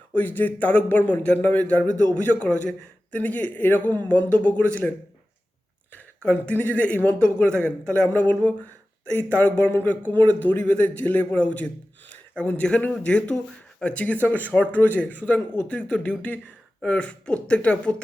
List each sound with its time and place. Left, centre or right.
0.1 s a man's voice: left